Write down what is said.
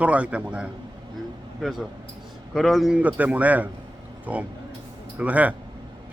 돌아가기 때문에. 그래서 그런 것 때문에 좀 그거 해.